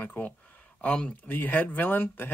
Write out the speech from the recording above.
Of cool. The head villain,